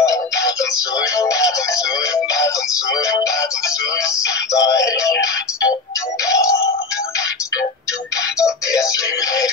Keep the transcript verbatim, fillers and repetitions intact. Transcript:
Потанцуй, потанцуй, потанцуй, потанцуй со мной. Если.